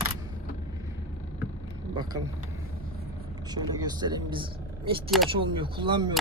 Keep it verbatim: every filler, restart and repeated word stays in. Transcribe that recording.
Bakın. Şöyle göstereyim. Biz ihtiyaç olmuyor, kullanmıyoruz.